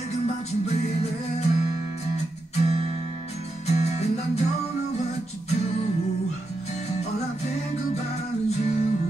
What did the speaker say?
About you, baby, and I don't know what to do. All I think about is you.